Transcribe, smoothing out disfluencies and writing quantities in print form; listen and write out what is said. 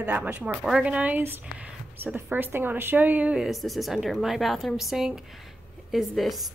That much more organized. So the first thing I want to show you is this is under my bathroom sink, is this